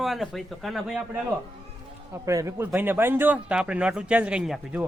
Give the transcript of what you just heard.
અને ભાઈ તો કાનાભાઈ, આપણે હાલો, આપણે વિપુલભાઈને બાંધો તો આપણે નોટું ચેન્જ કરી નાખ્યું. જુઓ.